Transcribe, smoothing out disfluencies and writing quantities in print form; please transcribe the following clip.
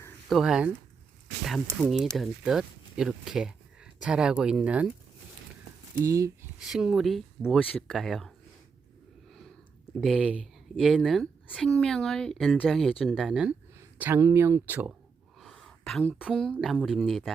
또한 단풍이 든 듯 이렇게 자라고 있는 이 식물이 무엇일까요? 네, 얘는 생명을 연장해 준다는 장명초 방풍나물입니다.